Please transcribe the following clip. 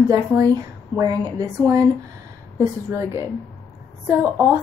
Definitely wearing this one. This is really good. So all